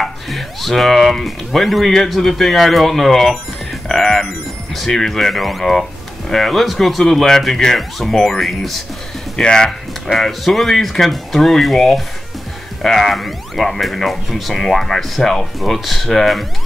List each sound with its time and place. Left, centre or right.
0.0 s speech: centre
9.4 s speech: centre
10.1 s speech: centre